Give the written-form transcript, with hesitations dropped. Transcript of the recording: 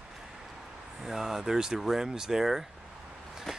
There's the rims there.